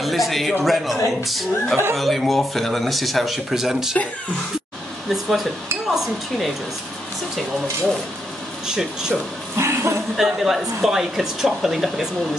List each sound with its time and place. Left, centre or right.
0.0 s speech: centre
5.1 s speech: centre
8.6 s speech: centre
9.6 s speech: right
10.1 s speech: centre